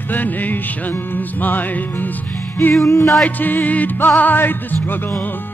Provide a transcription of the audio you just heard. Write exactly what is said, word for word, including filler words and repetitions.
The nation's minds, united by the struggle.